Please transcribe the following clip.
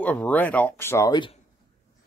Of red oxide.